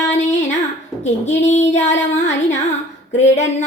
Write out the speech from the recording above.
കിങ്കിണീജാലമാലിന ക്രീഡൻ.